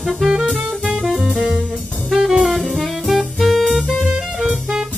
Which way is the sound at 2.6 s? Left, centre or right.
Centre.